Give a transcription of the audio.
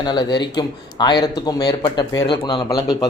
நல்லது வரைக்கும் 1000க்கும் மேற்பட்ட பெயர்களுக்குண்டான பலன்கள்.